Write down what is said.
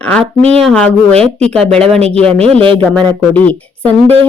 ಆತ್ಮೀಯ ಹಾಗೂ ವೈಯಕ್ತಿಕ ಬೆಳವಣಿಗೆಯ ಮೇಲೆ ಗಮನ ಕೊಡಿ. ಸಂದೇಹ.